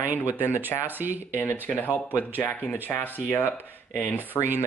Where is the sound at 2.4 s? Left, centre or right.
Left.